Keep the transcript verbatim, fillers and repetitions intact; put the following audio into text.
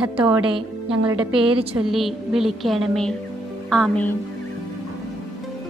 സ്നേഹത്തോടെ ഞങ്ങളുടെ പേര് ചൊല്ലി വിളിക്കണമേ. ആമേൻ.